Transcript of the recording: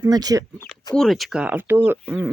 Наче курочка, а в того.